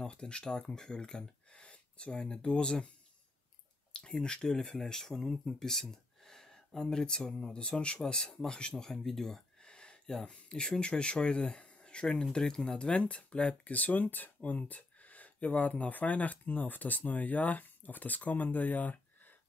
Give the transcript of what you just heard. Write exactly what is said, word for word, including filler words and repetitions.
Auch den starken Völkern so eine Dose hinstelle, vielleicht von unten ein bisschen anritzen oder sonst was, mache ich noch ein Video. Ja, ich wünsche euch heute schönen dritten Advent, bleibt gesund und wir warten auf Weihnachten, auf das neue Jahr, auf das kommende Jahr.